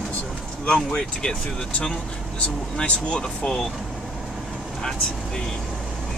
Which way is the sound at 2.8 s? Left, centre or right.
Centre.